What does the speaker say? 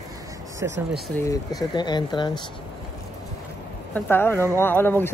Sesame Street. Kasi ito yung entrance. Ang tao, no? Mukhang ako lang mag-isa.